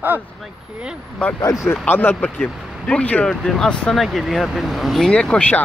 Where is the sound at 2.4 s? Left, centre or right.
Centre.